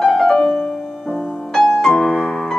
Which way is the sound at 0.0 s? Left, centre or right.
Centre.